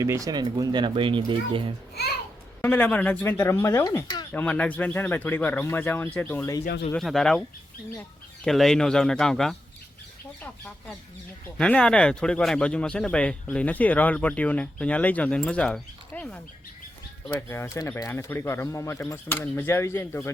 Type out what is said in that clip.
બે છે ને એને ગુંદાના બહેણી દઈ દે. અમે અમારા નક્ષબેન તો રમવા જાવ ને, તો અમારા નક્ષબેન છે ને ભાઈ, થોડીક વાર રમવા જવાનું છે, તો હું લઈ જાઉં છું. જોશ ને તારે આવું કે લઈ ન જાવ ને કાં કાં? ના ના, અરે થોડીક વાર અહીં બાજુમાં છે ને ભાઈ, ઓલી નથી રહલ પટ્ટીઓને, તો ત્યાં લઈ જાઉં તો એને મજા આવે. કઈ વાંધો. તો ભાઈ હશે ને ભાઈ, આને થોડીક વાર રમવા માટે મસ્ત મજાની મજા આવી જાય ને તો.